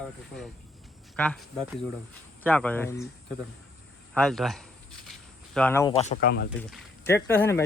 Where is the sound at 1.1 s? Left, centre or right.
Centre.